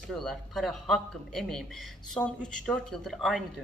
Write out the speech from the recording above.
Para hakkım, emeğim. Son 3-4 yıldır aynı.